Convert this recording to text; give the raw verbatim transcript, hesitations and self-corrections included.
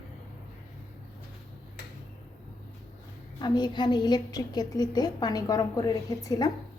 আমি এখানে ইলেকট্রিক কেতলিতে পানি গরম করে রেখেছিলাম।